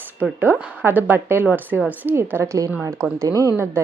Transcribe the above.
ಬಿಟ್ಟು ಅದು ಬಟ್ಟೆಲಿ ಒರೆಸಿ ಒರೆಸಿ ಈ ಥರ ಕ್ಲೀನ್ ಮಾಡ್ಕೊತೀನಿ. ಇನ್ನು.